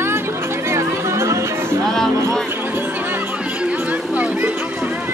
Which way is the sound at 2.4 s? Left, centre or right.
Right.